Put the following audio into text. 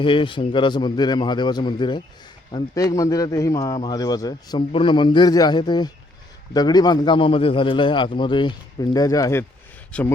हे शंकराचं मंदिर आहे, महादेवाचं मंदिर आहे आणि ते एक मंदिर आहे, तेही महादेवाचं आहे. संपूर्ण मंदिर जे आहे ते दगडी बांधकामामध्ये झालेलं आहे. आतमध्ये पिंड्या ज्या आहेत शंभू.